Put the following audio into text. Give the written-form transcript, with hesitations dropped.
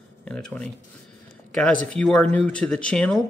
And a 20. Guys, if you are new to the channel,